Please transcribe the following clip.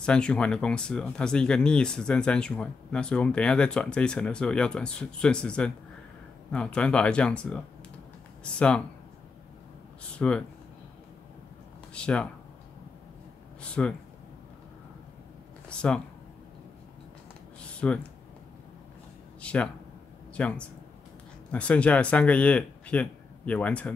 三循环的公式哦，它是一个逆时针三循环。那所以我们等一下在转这一层的时候要转顺时针。那转法是这样子哦，上、顺、下、顺、上、顺、下，这样子。那剩下的三个叶片也完成。